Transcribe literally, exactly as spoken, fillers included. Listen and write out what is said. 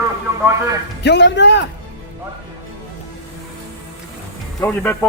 기억나지? 기억납니다. 여기 몇 번?